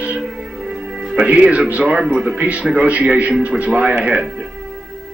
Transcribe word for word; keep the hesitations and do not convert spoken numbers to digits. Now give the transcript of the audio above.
But he is absorbed with the peace negotiations which lie ahead.